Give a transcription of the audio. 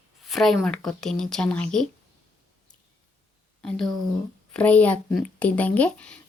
Fry ಮಾಡ್ಕೊತೀನಿ ಚೆನ್ನಾಗಿ. ಅದು ಫ್ರೈ ಆಗ್ತಿದ್ದಂಗೆ.